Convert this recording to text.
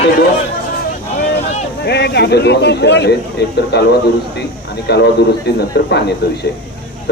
इथे दोन विषय आहेत, एक तर कालवा दुरुस्ती आणि कालवा दुरुस्ती नंतर पाण्याचा विषय.